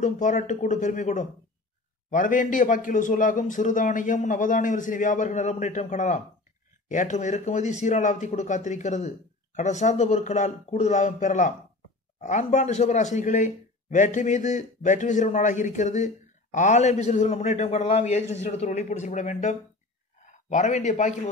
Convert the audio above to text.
பாராட்டு கூடும், பெருமை கூடும். வரவேண்டிய பாக்கியில் வசூலாகும். சிறுதானியம் நவதானியம் வரிசை வியாபாரிகள் நல்ல முன்னேற்றம் காணலாம். ஏற்றும் இறக்குமதி சீரான லாபத்தை கூட காத்திருக்கிறது. கடல் சார்ந்த பொருட்களால் கூடுதல் லாபம் பெறலாம். அன்பான ரிஷபராசினிகளே, வெற்றி மீது வெற்றி சிறப்பு நாளாகி இருக்கிறது. ஆன்லைன் பிசினஸ் முன்னேற்றம் காணலாம். ஏஜென்சி நடத்தும் ஒளிப்போடு செயல்பட வேண்டும். வரவேண்டிய பாக்கியில்.